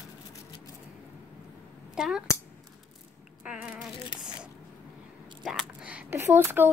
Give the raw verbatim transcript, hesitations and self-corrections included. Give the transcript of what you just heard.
That and that. Before school.